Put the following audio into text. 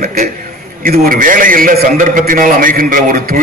எனக்கு இது ஒரு வேலை அல்ல, சந்தர்ப்பத்தினால் அமைகின்ற ஒரு தொழில்.